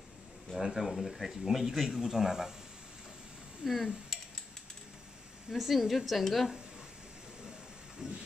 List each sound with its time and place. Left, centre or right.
0.6 s speech: centre
3.6 s a sound: centre
5.5 s a woman's voice: centre
8.0 s speech: centre